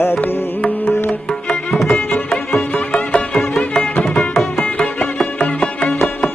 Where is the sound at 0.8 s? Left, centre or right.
Left.